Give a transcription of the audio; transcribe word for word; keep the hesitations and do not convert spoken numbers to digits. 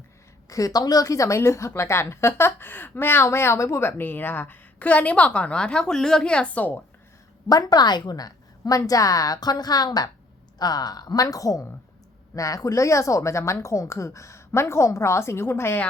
คือต้องเลือกที่จะไม่เลือกละกัน ไม่เอาไม่เอาไม่พูดแบบนี้นะคะ คืออันนี้บอกก่อนว่าถ้าคุณเลือกที่จะโสด บั้นปลายคุณอะมันจะค่อนข้างแบบ มั่นคง นะ คุณเลือกที่จะโสดมันจะมั่นคงคือ มั่นคงเพราะสิ่งที่คุณพยายาม